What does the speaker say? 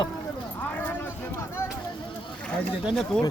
এটা নিয়ে তোর।